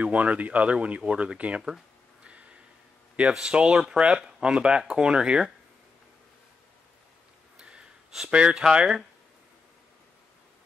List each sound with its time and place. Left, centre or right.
0.0 s speech: right
3.2 s speech: centre
7.5 s gasp: centre
8.3 s speech: centre